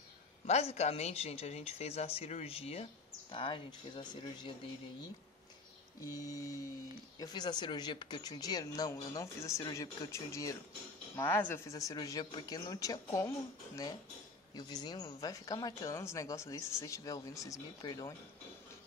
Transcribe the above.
Basicamente, gente, a gente fez a cirurgia, tá? A gente fez a cirurgia dele aí. E eu fiz a cirurgia porque eu tinha um dinheiro? Não, eu não fiz a cirurgia porque eu tinha um dinheiro. Mas eu fiz a cirurgia porque não tinha como, né? E o vizinho vai ficar martelando os negócios ali, se você estiver ouvindo, vocês me perdoem.